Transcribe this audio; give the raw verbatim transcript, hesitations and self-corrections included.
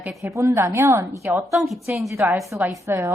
대본다면 이게 어떤 기체인지도 알 수가 있어요.